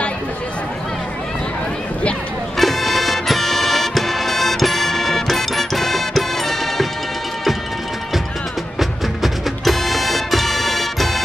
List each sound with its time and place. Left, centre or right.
2.5 s music: centre
8.7 s music: centre